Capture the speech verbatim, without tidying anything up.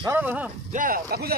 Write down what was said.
ଯା ପାଖକୁ ଯା।